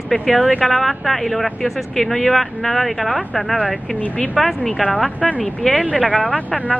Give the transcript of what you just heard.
Especiado de calabaza, y lo gracioso es que no lleva nada de calabaza, nada, es que ni pipas, ni calabaza, ni piel de la calabaza, nada.